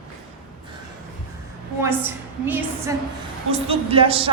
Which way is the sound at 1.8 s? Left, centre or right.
Centre.